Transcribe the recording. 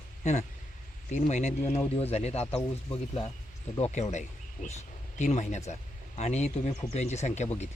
है ना. 3 महिने 9 दिवस झाले, तर आता ऊस बघितला तर डोक्यावडा आहे ऊस 3 महिन्याचा. आणि तुम्ही फुटव्यांची संख्या बघितली.